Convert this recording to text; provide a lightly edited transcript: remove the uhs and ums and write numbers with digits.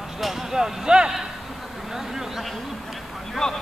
Güzel, güzel, güzel.